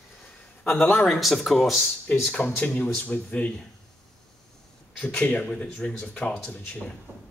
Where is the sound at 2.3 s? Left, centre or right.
Centre.